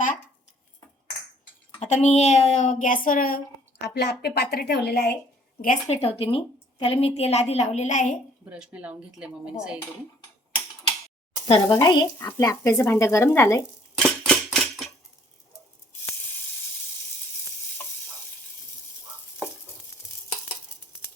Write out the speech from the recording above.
आता मी गॅसवर आपलं आप्पे पात्र ठेवलेलं आहे. गॅस पेटवते मी. त्याला मी तेल आधी लावलेलं आहे. ब्रशने लावून घेतले मम्मीने सगळीकडून. तर बघा, हे आपल्या आप्याचं भांडं गरम झालंय.